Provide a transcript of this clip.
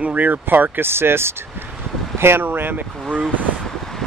Rear park assist, panoramic roof.